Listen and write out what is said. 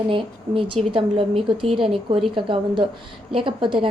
మీ జీవితంలో మీకు తీరని కోరికగా ఉందో, లేకపోతే.